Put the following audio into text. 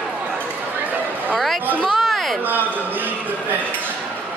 All right, come on. Allowed to leave the bench.